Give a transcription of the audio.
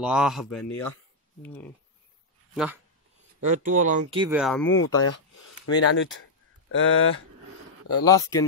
Ahvenia. Niin. No, tuolla on kiveä ja muuta ja minä nyt lasken.